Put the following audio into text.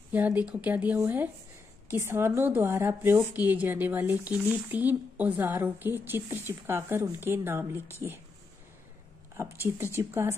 यहाँ देखो क्या दिया हुआ है, किसानों द्वारा प्रयोग किए जाने वाले किन्हीं 3 औजारों के चित्र चिपकाकर उनके नाम लिखिए। आप चित्र चिपका।